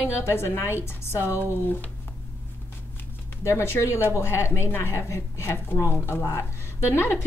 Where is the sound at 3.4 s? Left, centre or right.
Left.